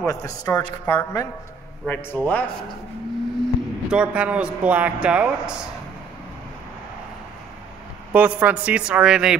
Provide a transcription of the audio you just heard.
With the storage compartment right to the left. Door panel is blacked out. Both front seats are in a